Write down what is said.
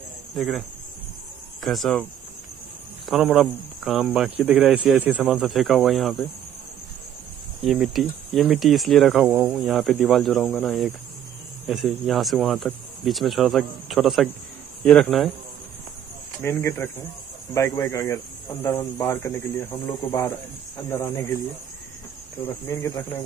देख रहे हैं कैसा थोड़ा मोड़ा काम बाकी है। देख रहे हैं ऐसी ऐसी सामान सब फेंका हुआ है यहाँ पे। ये मिट्टी इसलिए रखा हुआ हूँ, यहाँ पे दीवार जोड़ाऊंगा ना एक ऐसे यहाँ से वहाँ तक, बीच में छोटा सा ये रखना है, मेन गेट रखना है, बाइक वाइक अगर अंदर बाहर करने के लिए, हम लोग को बाहर अंदर आने के लिए तो मेन गेट रखना है।